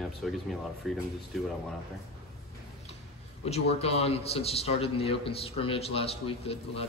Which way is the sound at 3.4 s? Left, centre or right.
Left.